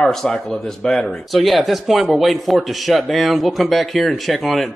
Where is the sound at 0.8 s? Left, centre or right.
Centre.